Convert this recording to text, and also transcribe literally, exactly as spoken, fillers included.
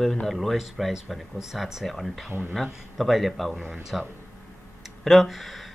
सबैभन्दा lowest price भनेको सात सय अन्ठाउन्न तपाईले पाउनुहुन्छ। र।